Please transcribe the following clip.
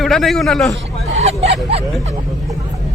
एवढा नाही घेऊन आलो.